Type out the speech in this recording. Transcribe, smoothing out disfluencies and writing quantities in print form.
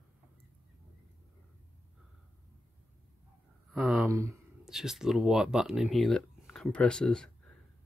It's just a little white button in here that compresses.